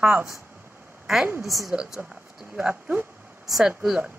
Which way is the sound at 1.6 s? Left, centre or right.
Centre.